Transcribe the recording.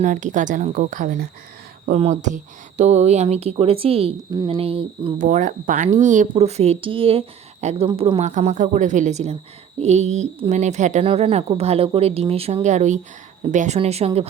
আর কি কাঁচা লঙ্কাও খাবে না ওর মধ্যে। তো ওই আমি কী করেছি, মানে বড়া বানিয়ে পুরো ফেটিয়ে একদম পুরো মাখা মাখা করে ফেলেছিলাম। এই মানে ফেটানোটা না খুব ভালো করে ডিমের সঙ্গে আর ওই বেসনের সঙ্গে।